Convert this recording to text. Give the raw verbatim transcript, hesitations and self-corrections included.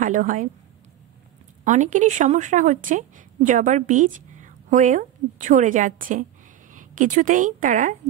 ভালো হয়। অনেকেরই সমস্যা হচ্ছে জবার বীজ হয়েও ঝরে যাচ্ছে, কিছুতেই তারা।